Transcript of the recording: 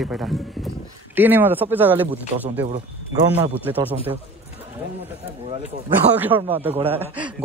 पहिला टेनेमा त सबै जग्गाले भूतले तर्साउँथ्यो ब्रो, ग्राउन्डमा भूतले तर्साउँथ्यो, ग्राउन्डमा त घोडा।